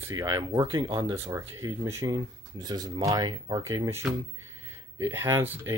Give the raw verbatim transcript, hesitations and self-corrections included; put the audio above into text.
See, I am working on this arcade machine. This is my arcade machine. It has a